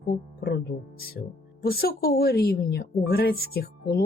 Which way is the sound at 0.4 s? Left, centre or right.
Left.